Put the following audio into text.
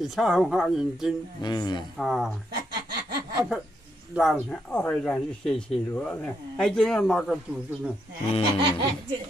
I tha hung ha in tin. A phat dan, a hoi dan hi sei sei lou. Ai tin ma ka tu tu me.